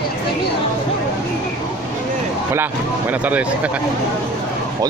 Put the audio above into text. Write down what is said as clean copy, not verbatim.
Hola, buenas tardes.